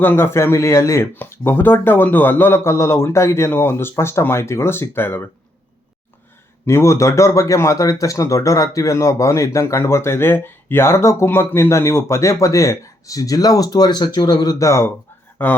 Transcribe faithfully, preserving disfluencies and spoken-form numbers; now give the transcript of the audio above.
ಗಂಗಾ ಫ್ಯಾಮಿಲಿಯಲ್ಲಿ ಬಹುದೊಡ್ಡ ಒಂದು ಅಲ್ಲೋಲ ಕಲ್ಲೋಲ ಉಂಟಾಗಿದೆ ಎನ್ನುವ ಒಂದು ಸ್ಪಷ್ಟ ಮಾಹಿತಿಗಳು ಸಿಗ್ತಾ ಇದ್ದಾವೆ. ನೀವು ದೊಡ್ಡವ್ರ ಬಗ್ಗೆ ಮಾತಾಡಿದ ತಕ್ಷಣ ದೊಡ್ಡವರಾಗ್ತೀವಿ ಅನ್ನುವ ಭಾವನೆ ಇದ್ದಂಗೆ ಕಂಡು ಬರ್ತಾ ಇದೆ. ಯಾರದೋ ಕುಮ್ಮಕ್ಕಿನಿಂದ ನೀವು ಪದೇ ಪದೇ ಜಿಲ್ಲಾ ಉಸ್ತುವಾರಿ ಸಚಿವರ ವಿರುದ್ಧ.